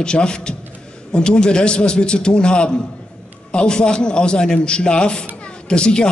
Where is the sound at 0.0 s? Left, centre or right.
Centre.